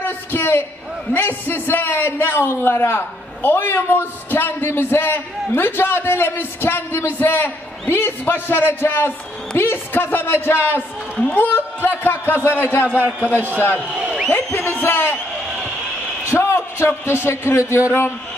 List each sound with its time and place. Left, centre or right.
0.0 s a sound: left
1.1 s a man's voice: left
13.0 s a man's voice: right
13.6 s a man's voice: left
13.8 s a sound: centre
14.3 s a man's voice: left
16.3 s a man's voice: left